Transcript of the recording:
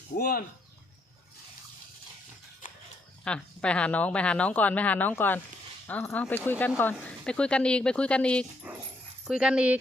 One. อ่ะไปหาน้องไปหาน้องก่อนไปหาน้องก่อนเอาเอาไปคุยกันก่อน ไปคุยกันอีกไปคุยกันอีก คุยกันอีก